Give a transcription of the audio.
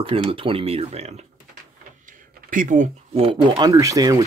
Working in the 20-meter band. People will understand what